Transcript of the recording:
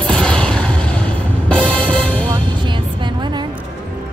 Lucky chance spin winner.